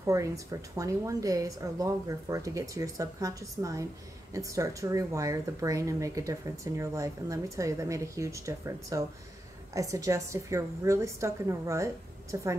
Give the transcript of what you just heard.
Recordings for 21 days or longer for it to get to your subconscious mind and start to rewire the brain and make a difference in your life. And let me tell you, that made a huge difference. So I suggest if you're really stuck in a rut to find